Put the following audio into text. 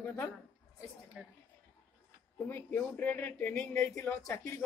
କଥା। ତୁମେ କେଉଁ ଟ୍ରେଡ୍ରେ ଟ୍ରେନିଂ ନେଇଥିଲ, ଚାକିରି?